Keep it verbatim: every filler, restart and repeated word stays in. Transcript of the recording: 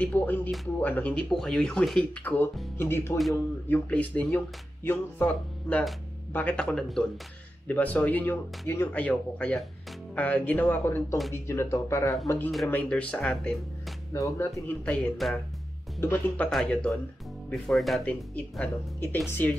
Hindi po hindi po ano, hindi po kayo yung hate ko, hindi po yung yung place din, yung yung thought na bakit ako nandun. 'Di ba? So yun yung yun yung ayaw ko, kaya uh, ginawa ko rin tong video na to para maging reminder sa atin na wag natin hintayin na dumating pa tayo doon before natin it ano, i-take serious.